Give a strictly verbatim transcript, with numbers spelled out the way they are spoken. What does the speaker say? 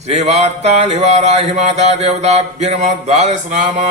శ్రీ వార్తాళి వారాహి మాతా దేవతాభ్య నమః. ద్వాదశ నామ.